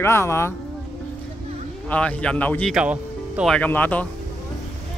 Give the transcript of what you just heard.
啦，係嘛？啊，人流依舊，都係咁乸多。